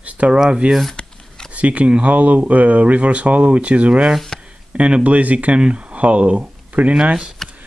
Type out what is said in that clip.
Staravia, Seeking Holo, Reverse Holo, which is rare, and a Blaziken Holo. Pretty nice.